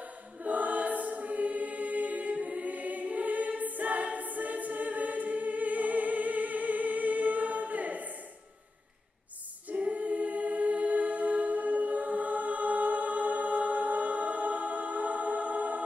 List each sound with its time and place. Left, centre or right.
0.4 s choir: right
9.8 s choir: right